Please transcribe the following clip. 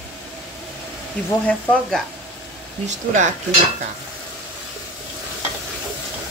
E vou refogar, misturar aqui na carne.